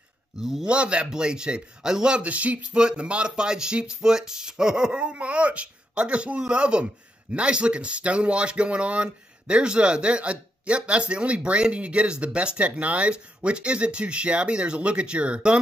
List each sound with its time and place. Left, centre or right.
0.4 s speech: centre
0.7 s speech: right
2.2 s speech: right